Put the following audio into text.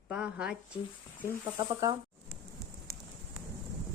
Багаті. Всім пока-пока.